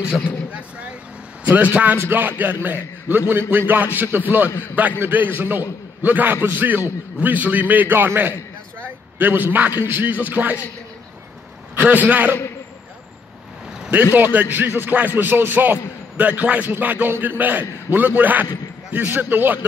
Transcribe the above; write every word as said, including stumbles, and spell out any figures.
Temple. That's right. So there's times God got mad. Look when, it, when God sent the flood back in the days of Noah. Look how Brazil recently made God mad. That's right. They was mocking Jesus Christ, cursing at him. They thought that Jesus Christ was so soft that Christ was not gonna get mad. Well, look what happened. He sent the what?